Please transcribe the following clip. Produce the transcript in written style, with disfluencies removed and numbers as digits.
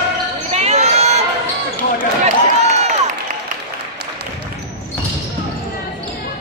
Rebound! Good job!